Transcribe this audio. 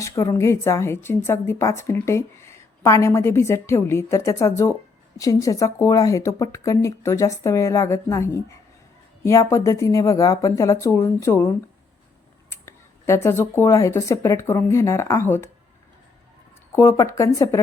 करून घ्यायचा आहे. चिंच अगदी 5 मिनिटे पाण्यामध्ये भिजत ठेवली तर त्याचा जो चिंचेचा कोळ आहे तो पटकन निघतो, जास्त वेळ लागत नाही. या पद्धतीने बघा, आपण त्याला चोळून चोळून त्याचा जो कोळ आहे तो सेपरेट करून घेणार आहोत. कोळ पटकन सेपरेट.